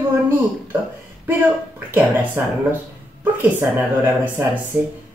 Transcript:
Bonito. Pero, ¿por qué abrazarnos? ¿Por qué es sanador abrazarse?